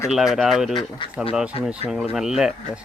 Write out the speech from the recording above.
അവരാ ഒരു സന്തോഷ നിമിഷങ്ങൾ നല്ല.